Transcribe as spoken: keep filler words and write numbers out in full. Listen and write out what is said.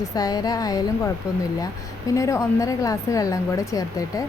പഞ്ചസാര ആയാലും കുഴപ്പമൊന്നുമില്ല. പിന്നെ ഒരു ഒന്നര ഗ്ലാസ് വെള്ളം കൂടെ ചേർത്തിട്ട്.